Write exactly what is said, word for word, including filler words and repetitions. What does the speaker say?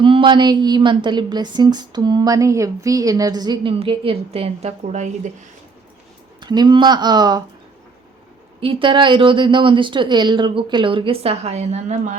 ತುಂಬಾ ಈ ಮಂತಲ್ಲಿ ಬ್ಲೆಸ್ಸಿಂಗ್ಸ್ ತುಂಬಾ ಹೆವಿ ಎನರ್ಜಿ ನಿಮಗೆ ಇರುತ್ತೆ ಅಂತ ಕೂಡ ಇದೆ. ನಿಮ್ಮ ಈ ಥರ ಇರೋದ್ರಿಂದ ಒಂದಿಷ್ಟು ಎಲ್ರಿಗೂ ಕೆಲವರಿಗೆ ಸಹಾಯನ.